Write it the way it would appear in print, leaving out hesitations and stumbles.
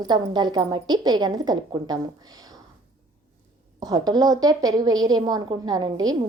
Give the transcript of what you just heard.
ఉండాలి కాబట్టి పెరుగు అనేది కలుపుకుంటాము. హోటల్లో అయితే పెరుగు వేయరేమో అనుకుంటున్నానండి.